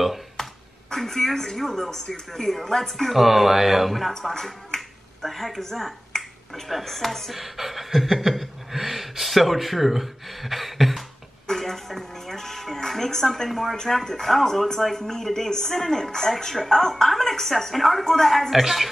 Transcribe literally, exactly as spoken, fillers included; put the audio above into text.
Confused? You a little stupid. Here, let's Google. Oh, I am. We're not sponsored. The heck is that? Much better. So true. Definition. Make something more attractive. Oh, so it's like me to Dave. Synonyms. Extra. Oh, I'm an accessory. An article that adds Extra.